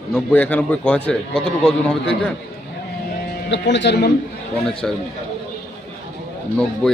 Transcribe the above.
90 91 কয়েছে। কতটুকু ওজন হবে তো এটা? এটা 3.75 মন। 3.75 মন। 90।